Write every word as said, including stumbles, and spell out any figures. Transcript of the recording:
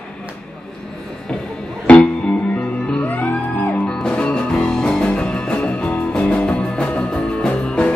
(no speech)